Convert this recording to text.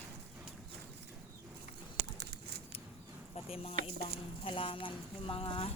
Pati mga ibang halaman, yung mga